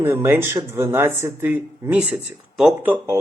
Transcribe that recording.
Не менше 12 місяців, тобто